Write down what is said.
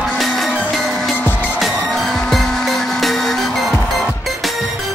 (no speech)